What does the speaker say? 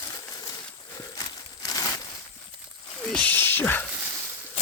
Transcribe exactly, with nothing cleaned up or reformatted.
으이씨.